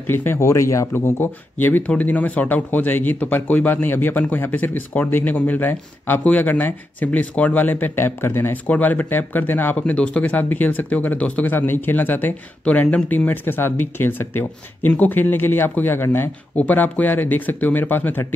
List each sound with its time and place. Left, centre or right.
0.0 s speech: left
0.4 s speech: left
0.9 s a man's voice: left
8.6 s speech: left
9.9 s speech: centre
10.2 s a man's voice: left